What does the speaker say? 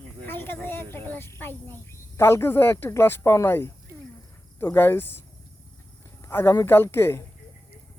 কালকে তো একটা ক্লাস পাই নাই। কালকে যায় একটা ক্লাস পাও নাই। তো গাইস, আগামীকালকে।